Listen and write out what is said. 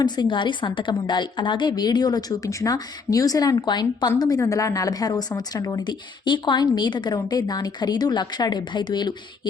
సింగ్ గారి సంతకం ఉండాలి. అలాగే వీడియోలో చూపించిన New Zealand coin 1946వ సంవత్సరంలోనిది. ఈ కాయిన్ మీ దగ్గర ఉంటే దాని ఖరీదు 1,75,000.